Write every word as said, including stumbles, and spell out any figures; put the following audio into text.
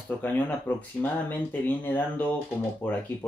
Nuestro cañón aproximadamente viene dando como por aquí, por